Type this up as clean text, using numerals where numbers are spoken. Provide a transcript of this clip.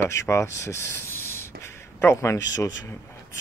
Spaß, es braucht man nicht so.